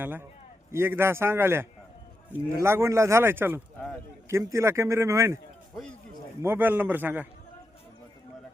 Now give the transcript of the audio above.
1.10 सांगाल्या. लागवणला झालाय चालू. किमतीला कमी रमी होईन. मोबाईल नंबर सांगा.